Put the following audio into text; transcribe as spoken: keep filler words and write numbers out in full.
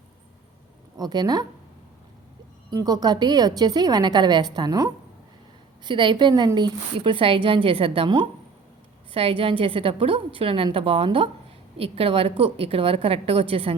ఓకేనా? ఇంకొకటి వచ్చేసి వెనకాల వేస్తాను. సో ఇది అయిపోయిందండి. ఇప్పుడు సైడ్ జాయిన్ చేసేద్దాము. సైడ్ జాయిన్ చేసేటప్పుడు చూడండి ఎంత బాగుందో. ఇక్కడ వరకు ఇక్కడ వరకు కరెక్ట్గా వచ్చేసాం.